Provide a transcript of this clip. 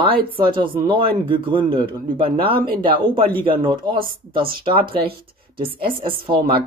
Mai 2009 gegründet und übernahm in der Oberliga Nordost das Startrecht des SSV.